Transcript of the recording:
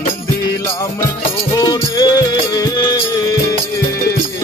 দিলাম তোরে।